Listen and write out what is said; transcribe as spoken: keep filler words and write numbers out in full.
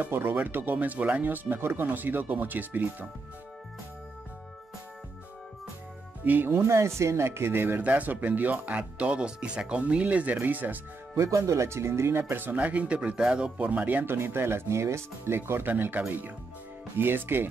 Por Roberto Gómez Bolaños, mejor conocido como Chespirito. Y una escena que de verdad sorprendió a todos y sacó miles de risas fue cuando la Chilindrina, personaje interpretado por María Antonieta de las Nieves, le cortan el cabello. Y es que